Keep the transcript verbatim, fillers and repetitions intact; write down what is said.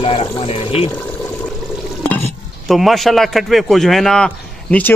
तो माशाल्लाह कटवे को जो है ना नीचे।